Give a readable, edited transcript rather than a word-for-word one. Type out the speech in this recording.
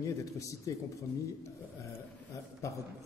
D'être cité et compromis par